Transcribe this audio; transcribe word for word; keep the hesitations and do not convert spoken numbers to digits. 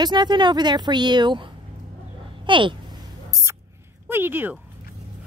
There's nothing over there for you. Hey, what do you do?